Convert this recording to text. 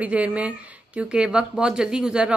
देर में, क्योंकि वक्त बहुत जल्दी गुजर रहा।